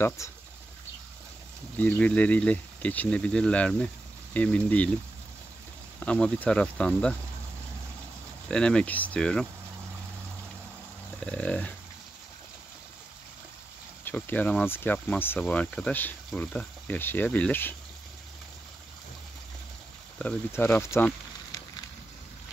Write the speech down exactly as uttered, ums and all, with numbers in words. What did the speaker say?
Birbirleriyle geçinebilirler mi? Emin değilim. Ama bir taraftan da denemek istiyorum. Ee, çok yaramazlık yapmazsa bu arkadaş burada yaşayabilir. Tabii bir taraftan.